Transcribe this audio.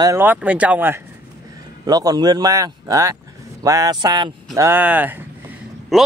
Lót bên trong này nó còn nguyên mang. Đấy. Và sàn đây. Lốp.